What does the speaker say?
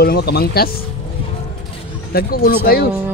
Mo kamangkas. Dagko kuno kayo.